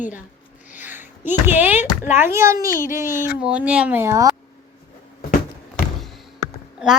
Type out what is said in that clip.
이게 랑이 언니 이름이 뭐냐면.